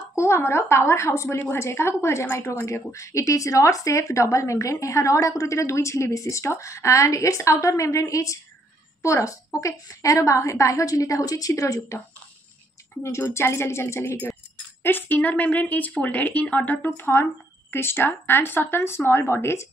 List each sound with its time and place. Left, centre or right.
0.1 s a woman's voice: left
13.0 s a woman's voice: left
14.8 s a woman's voice: left